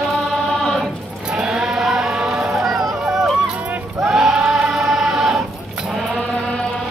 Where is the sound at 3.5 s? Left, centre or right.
Right.